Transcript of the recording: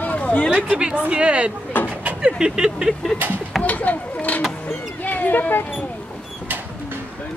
You looked a bit scared. Step back.